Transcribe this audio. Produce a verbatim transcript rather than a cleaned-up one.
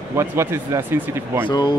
What, what is the sensitive point? So.